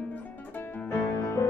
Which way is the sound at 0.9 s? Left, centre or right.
Left.